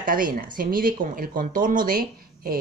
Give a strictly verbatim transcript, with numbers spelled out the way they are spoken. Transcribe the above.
Cadena. Se mide con el contorno de eh,